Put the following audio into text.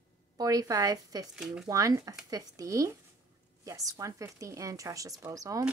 45, 50, 150. Yes, 150 in trash disposal.